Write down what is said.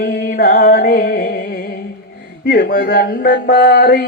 நானே எமது அண்ணன்மாரை.